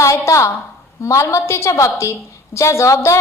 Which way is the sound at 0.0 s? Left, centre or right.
Left.